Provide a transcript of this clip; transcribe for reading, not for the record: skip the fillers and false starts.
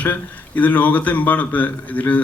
പക്ഷേ ഇത് ലോകത്തെമ്പാടും ഇപ്പോൾ ഇതിൽ.